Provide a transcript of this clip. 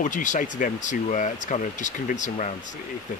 What would you say to them to kind of just convince them round if they're